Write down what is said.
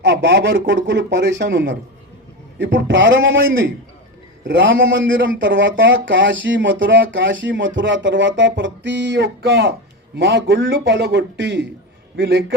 ఆ బాబర్ కొడుకులు పరేషాన్ ఉన్నారు. ఇప్పుడు ప్రారంభమైంది. రామ మందిరం తర్వాత కాశీ మథుర, కాశీ మథుర తర్వాత ప్రతి ఒక్క మా గుళ్ళు పలగొట్టి వీళ్ళు ఎక్కడ.